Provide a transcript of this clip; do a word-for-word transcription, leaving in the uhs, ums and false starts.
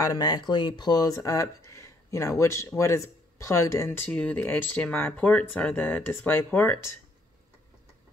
Automatically pulls up, you know, which what is plugged into the H D M I ports or the display port.